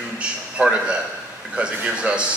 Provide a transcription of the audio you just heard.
Huge part of that because it gives us.